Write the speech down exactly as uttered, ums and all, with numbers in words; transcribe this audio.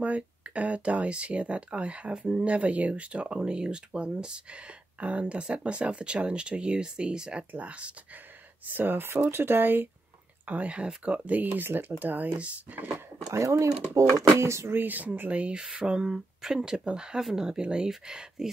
My uh, dies here that I have never used or only used once, and I set myself the challenge to use these at last. So for today I have got these little dies. I only bought these recently from Printable Heaven, I believe. These